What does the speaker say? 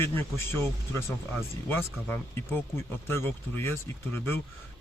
Siedmiu kościołów, które są w Azji. Łaska wam i pokój od tego, który jest i który był,